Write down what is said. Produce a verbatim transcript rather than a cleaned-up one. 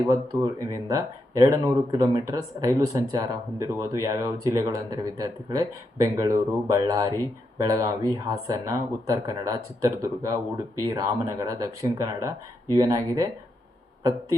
ಐವತ್ತರಿಂದ ಎರಡು ನೂರು ಕಿಲೋಮೀಟರ್ಸ್ ರೈಲು ಸಂಚಾರ ಹೊಂದಿರುವುದು ಯಾವ್ಯಾವ ಜಿಲ್ಲೆಗಳು ಅಂದರೆ ವಿದ್ಯಾರ್ಥಿಗಳೇ, ಬೆಂಗಳೂರು, ಬಳ್ಳಾರಿ, ಬೆಳಗಾವಿ, ಹಾಸನ, ಉತ್ತರ ಕನ್ನಡ, ಚಿತ್ರದುರ್ಗ, ಉಡುಪಿ, ರಾಮನಗರ, ದಕ್ಷಿಣ ಕನ್ನಡ. ಇವೇನಾಗಿದೆ ಪ್ರತಿ.